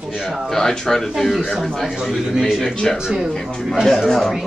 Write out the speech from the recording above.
Yeah, I try to do everything, and even me, the chat room became too much. Yeah, no.